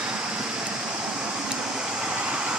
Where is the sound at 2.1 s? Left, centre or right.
Right.